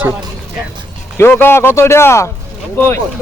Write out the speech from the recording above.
কেউ কা কত এটা?